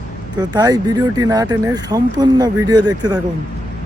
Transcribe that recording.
তো তাই ভিডিওটি না টেনে সম্পূর্ণ ভিডিও দেখতে থাকুন।